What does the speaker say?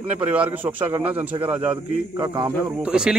अपने परिवार की सुरक्षा करना चंद्रशेखर आजाद की का काम है और वो तो इसीलिए।